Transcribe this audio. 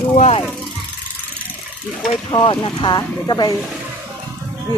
ด้วย มีกล้วยทอดนะคะ เดี๋ยวจะไป